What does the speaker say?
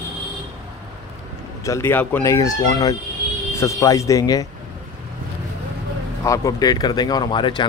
जल्दी आपको नई इंस्टॉलमेंट सरप्राइज देंगे, आपको अपडेट कर देंगे। और हमारे चैनल।